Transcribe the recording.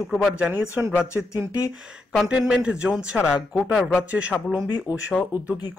শুক্রবার জানিয়েছেন, রাজ্যের 3টি কন্টেনমেন্ট জোন ছাড়া গোটা রাজ্যে স্বাবলম্বী ও স্ব উদ্যোগী।